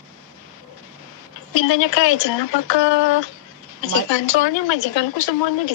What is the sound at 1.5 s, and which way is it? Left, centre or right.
A woman's voice, left.